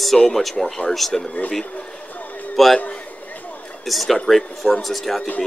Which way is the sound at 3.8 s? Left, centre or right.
Centre.